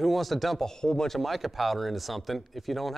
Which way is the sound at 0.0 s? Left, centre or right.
Centre.